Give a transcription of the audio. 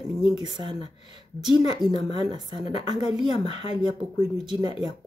Ni nyingi sana. Jina ina maana sana, na angalia mahali hapo kwenye jina ya.